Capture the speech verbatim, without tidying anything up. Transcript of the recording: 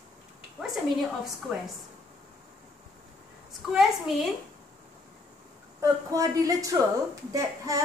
What's the meaning of squares? Squares mean a quadrilateral that have